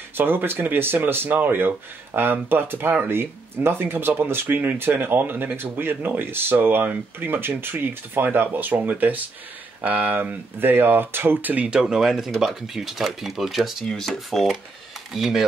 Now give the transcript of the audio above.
So I hope it's going to be a similar scenario, but apparently nothing comes up on the screen when you turn it on and it makes a weird noise. So I'm pretty much intrigued to find out what's wrong with this. They are totally don't know anything about computer type people, just use it for email.